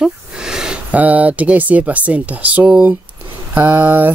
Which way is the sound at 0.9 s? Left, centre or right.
Right.